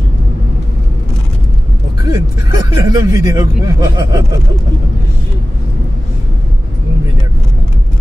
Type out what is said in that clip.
O cânt. Dar nu-mi vine acum. Nu-mi vine acum.